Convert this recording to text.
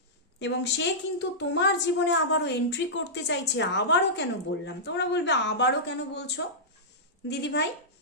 এবং সে কিন্তু তোমার জীবনে আবারও এন্ট্রি করতে চাইছে। আবারও কেন বললাম? তোমরা বলবে আবারও কেন বলছো দিদি ভাই?